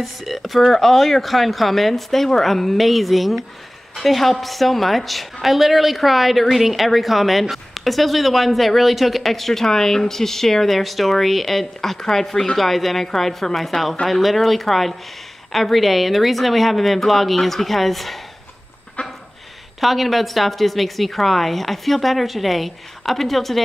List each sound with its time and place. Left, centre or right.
0.0 s a woman's voice: centre
19.0 s a sound: left
19.8 s a woman's voice: centre